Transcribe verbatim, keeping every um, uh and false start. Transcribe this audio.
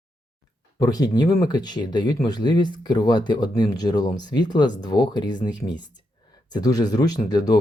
Прохідні вимикачі дають можливість керувати одним джерелом світла з двох різних місць. Це дуже зручно для довгих.